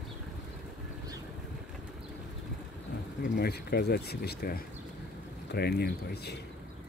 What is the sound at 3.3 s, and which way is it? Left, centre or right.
Speech, left.